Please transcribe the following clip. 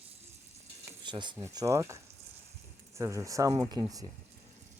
Часничок. Це вже в самому кінці.